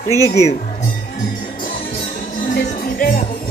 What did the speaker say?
What do you do?